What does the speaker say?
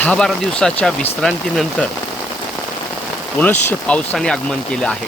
10-12 दिवसाच्या विश्रांतीनंतर पुनश्च पावसाने आगमन केले आहे.